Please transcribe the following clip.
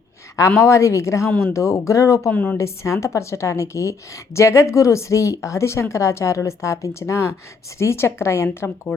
అమ్మవారి విగ్రహం ముందు ఉగ్రరూపం నుండి శాంతపరచటానికి జగద్గురు శ్రీ ఆదిశంకరాచార్యులు స్థాపించిన శ్రీచక్ర యంత్రం కూడా.